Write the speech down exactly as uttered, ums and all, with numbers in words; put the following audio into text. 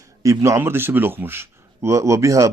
İbn Amr da işte böyle okumuş. Ve, ve biha.